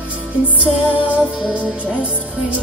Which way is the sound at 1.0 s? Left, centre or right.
Right.